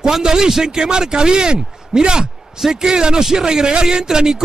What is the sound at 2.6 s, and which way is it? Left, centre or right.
Speech, centre.